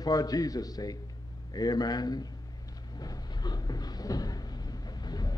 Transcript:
For Jesus' sake. Amen.